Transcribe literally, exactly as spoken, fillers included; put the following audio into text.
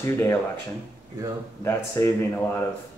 Two-day election. Yeah. That's saving a lot of.